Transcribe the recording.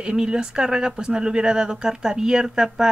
Emilio Azcárraga pues no le hubiera dado carta abierta.